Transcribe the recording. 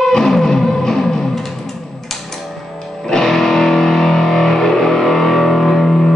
(no speech)